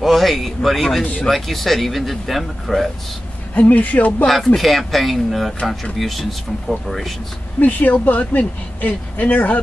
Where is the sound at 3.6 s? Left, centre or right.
Left.